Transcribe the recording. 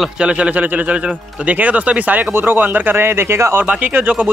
चलो चलो चलो चलो चलो चलो। तो देखिएगा दोस्तों अभी सारे कबूतरों को अंदर कर रहे हैं, देखिएगा। और बाकी के जो कबूतर